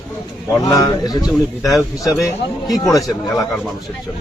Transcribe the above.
বন্যা এসেছে, উনি বিধায়ক হিসাবে কি করেছেন এলাকার মানুষের জন্য?